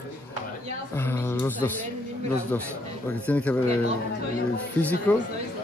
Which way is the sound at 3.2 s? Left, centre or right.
Centre.